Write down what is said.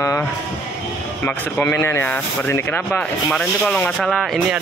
Maksud komennya ya seperti ini. Kenapa kemarin tuh kalau nggak salah ini.